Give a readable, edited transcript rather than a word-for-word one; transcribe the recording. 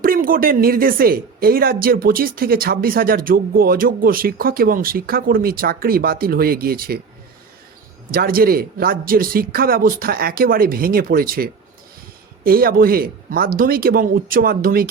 Supreme কোর্টের নির্দেশে এই রাজ্যের 25 থেকে 26 হাজার যোগ্য অযোগ্য শিক্ষক এবং শিক্ষাকর্মী চাকরি বাতিল হয়ে গিয়েছে, যার জেরে রাজ্যের শিক্ষা ব্যবস্থা একেবারে ভেঙে পড়েছে। এই আবহে মাধ্যমিক এবং উচ্চ মাধ্যমিক।